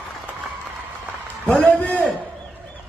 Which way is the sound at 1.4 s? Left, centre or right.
Left.